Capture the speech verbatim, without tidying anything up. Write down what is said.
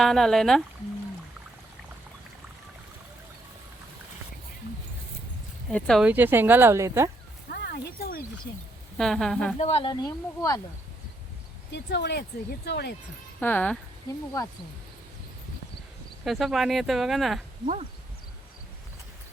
छान आलंय ना. हे चवळीचे शेंगा लावले तर. हा, हे चवळीची शेंग. हा हा हा मधलं वालं आणि हे मुगवालं. ते चवळ्याचं, हे चवळ्याचं. हा. हे मुगाचं. कसं पाणी येतं बघा ना. मग.